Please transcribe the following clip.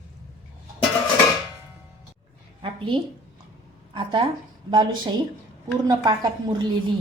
आपली आता बालुशाही पूर्ण पाकात मुरलेली.